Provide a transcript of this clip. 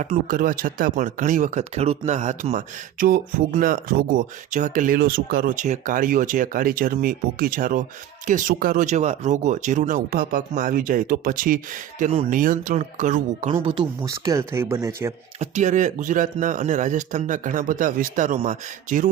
આટલું કરવા છતાં પણ ઘણી વખત ખેડૂતના હાથમાં જો ફૂગના રોગો જેવા કે લીલો સુકારો છે, કાળિયો છે, કાળી ચરમી, ભૂકી છારો કે સુકારો જેવા રોગો જીરુના ઊભા પાકમાં આવી જાય તો પછી તેનું નિયંત્રણ કરવું ઘણું બધું મુશ્કેલ થઈ બને છે. અત્યારે ગુજરાતના અને રાજસ્થાનના ઘણા બધા વિસ્તારોમાં જીરું.